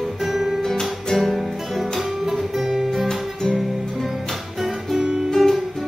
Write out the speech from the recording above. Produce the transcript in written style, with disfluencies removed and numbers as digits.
(no speech)